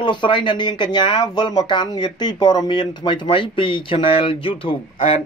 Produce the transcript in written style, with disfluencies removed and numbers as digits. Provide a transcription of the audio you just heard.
លោកស្រីអ្នកនាងកញ្ញាវិលមកកាន់នាទីព័ត៌មានថ្មីៗពី Channel YouTube។